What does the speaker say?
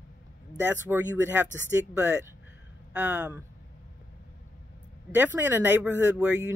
That's where you would have to stick, but definitely in a neighborhood where you